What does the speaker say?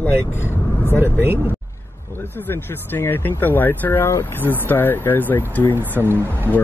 Like, is that a thing? Well, this is interesting. I think the lights are out because this guy's like doing some work.